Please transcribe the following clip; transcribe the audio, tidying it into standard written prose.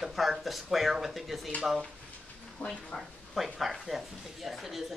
The park, the square with the gazebo. Point Park. Point Park, yes. Yes, it is a